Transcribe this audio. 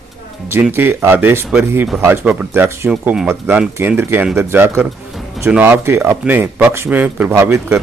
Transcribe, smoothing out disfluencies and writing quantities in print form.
जिनके आदेश पर ही भाजपा प्रत्याशियों को मतदान केंद्र के अंदर जाकर चुनाव के अपने पक्ष में प्रभावित कर।